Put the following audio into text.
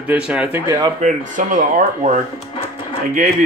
Edition. I think they upgraded some of the artwork and gave you